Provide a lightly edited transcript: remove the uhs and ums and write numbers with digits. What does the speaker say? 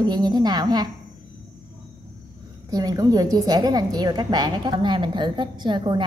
Như thế nào ha. Thì mình cũng vừa chia sẻ đến anh chị và các bạn cái cách hôm nay mình thử cách cô.